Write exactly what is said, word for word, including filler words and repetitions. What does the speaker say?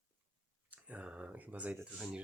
Chyba zejdę trochę niżej.